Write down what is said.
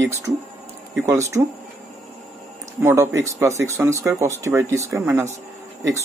X2 equals to mod of x plus x1 square cos t by t square minus x.